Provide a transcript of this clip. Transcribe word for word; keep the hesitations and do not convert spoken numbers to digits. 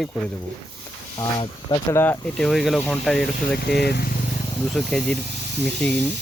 করে দেবো। আর তাছাড়া এটা হয়ে গেল ঘন্টায় দেড়শো থেকে দুশো কেজির মেশিন।